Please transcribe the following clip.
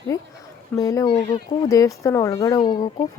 ಮೇಲೆ ಹೋಗೋಕ್ಕೂ ದೇವಸ್ಥಾನ ಒಳಗಡೆ ಹೋಗೋಕ್ಕೂ.